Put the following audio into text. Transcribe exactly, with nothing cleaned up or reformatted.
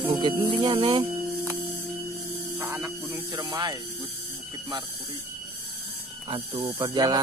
Bukit intinya nih. Ke anak Gunung Ciremai, Bukit Markuri. Atuh perjalanan.